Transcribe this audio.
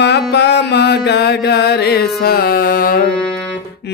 प म ग ग रे सा।